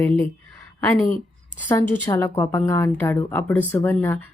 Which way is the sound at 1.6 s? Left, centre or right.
Centre.